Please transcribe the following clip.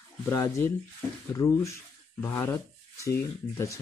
Brazil, रूस, भारत, चीन, दक्षिण।